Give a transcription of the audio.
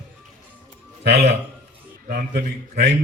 చాలా దాంతో క్రైమ్.